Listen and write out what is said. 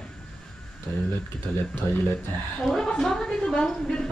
Toilet, kita lihat toiletnya. Showernya pas banget itu, Bang. Di depan.